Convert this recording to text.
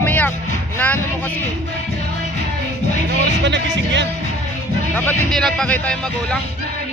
Umiyak. Inaano mo kasi. Anong oras ba nagising yan? Dapat hindi nagpakita yung magulang.